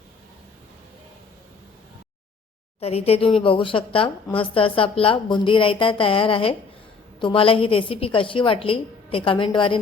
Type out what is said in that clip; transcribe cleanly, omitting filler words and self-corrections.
तर इथे तुम्ही बघू शकता, मस्त असा आपला बुंदी रायता तयार आहे. तुम्हाला ही रेसिपी कशी वाटली ते कमेंटद्वारे.